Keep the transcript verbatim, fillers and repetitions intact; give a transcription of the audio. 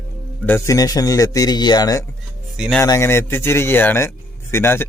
ഡെസ്റ്റിനേഷനിൽ എത്തിയിരിക്കുകയാണ്. സിനാൻ അങ്ങനെ എത്തിച്ചിരിക്കുകയാണ്. സിനാൻ.